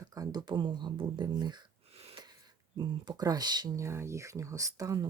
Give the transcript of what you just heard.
Така допомога буде в них, покращення їхнього стану.